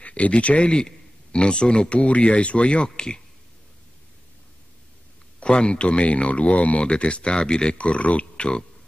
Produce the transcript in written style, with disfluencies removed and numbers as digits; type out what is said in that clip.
Ed i cieli non sono puri ai suoi occhi. Quanto meno l'uomo detestabile e corrotto.